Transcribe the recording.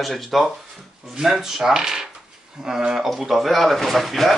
Zajrzeć do wnętrza obudowy, ale to za chwilę.